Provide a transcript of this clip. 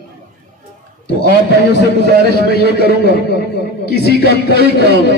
तो आप भाइयों से गुजारिश मैं ये करूंगा, किसी का कोई काम।